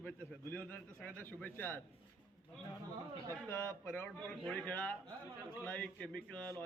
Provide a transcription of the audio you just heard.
शुभेच्छा धुलिवंदनाच्या सगळ्यांना शुभेच्छा. फक्त पर्यावरणपूरक होळी खेळा, कुठलाही केमिकल.